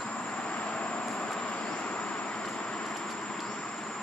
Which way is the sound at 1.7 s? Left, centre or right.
Left.